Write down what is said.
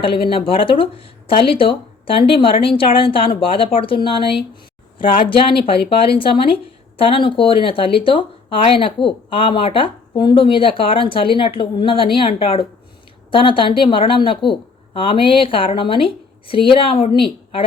మాటలు విన్న భరతుడు తల్లితో తండ్రి మరణించాడని తాను బాధపడుతున్నానని, రాజ్యాన్ని పరిపాలించమని తనను కోరిన తల్లితో ఆయనకు ఆ మాట పుండు మీద కారం చల్లినట్లు ఉన్నదని అంటాడు. తన తండ్రి మరణంనకు ఆమెయే కారణమని శ్రీరాముడిని.